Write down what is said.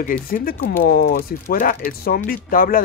Ok, se siente como si fuera el zombie tabla.